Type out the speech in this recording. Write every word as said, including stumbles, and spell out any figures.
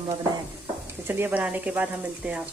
संभव नहीं है। तो चलिए बनाने के बाद हम मिलते हैं।